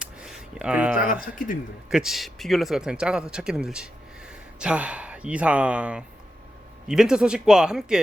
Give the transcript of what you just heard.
그리고 작아서 찾기도 힘들어. 그치, 피규어레스 같은 건 작아서 찾기 힘들지. 자, 이상 이벤트 소식과 함께.